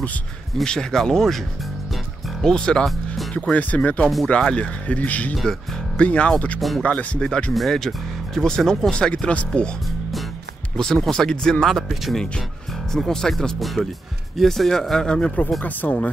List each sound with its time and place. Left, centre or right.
0.7 s a man's voice: centre
2.4 s a man's voice: centre
5.3 s a man's voice: centre
5.9 s a man's voice: centre
7.5 s a man's voice: centre
11.1 s a man's voice: centre
11.6 s a man's voice: centre
15.6 s speech: left